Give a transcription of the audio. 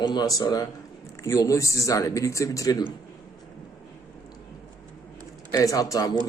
Ondan sonra yolu sizlerle birlikte bitirelim. Evet, hatta burada.